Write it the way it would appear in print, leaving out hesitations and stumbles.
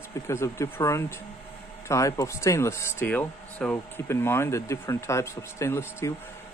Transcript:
It's because of different type of stainless steel. So keep in mind that different types of stainless steel